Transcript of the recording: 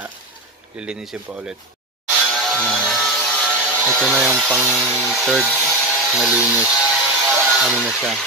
Lilinisin pa ulit. Ayan. Ito na yung pang third na linis. Ano na siya?